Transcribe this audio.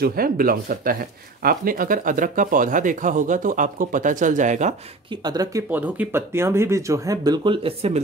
जो है बिलोंग करता है। आपने अगर अदरक का पौधा देखा होगा तो आपको पता चल जाएगा कि अदरक के पौधों की पत्तियां भी जो है बिल्कुल इससे।